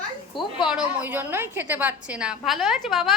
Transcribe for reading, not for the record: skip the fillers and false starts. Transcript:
খুব গরম, ওই জন্যই খেতে পারছে না। ভালো আছে বাবা?